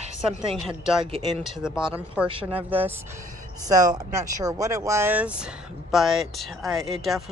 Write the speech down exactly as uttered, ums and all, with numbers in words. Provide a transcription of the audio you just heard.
Something had dug into the bottom portion of this, so I'm not sure what it was, but uh, it definitely